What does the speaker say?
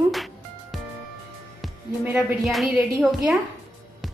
ये मेरा बिरयानी रेडी हो गया।